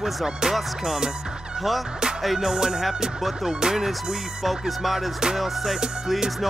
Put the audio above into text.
When's our bus coming? Huh? Ain't no one happy but the winners. We focus, might as well say, please no.